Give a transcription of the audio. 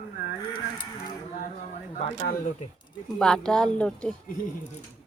Butter Lotay. Butter Lotay.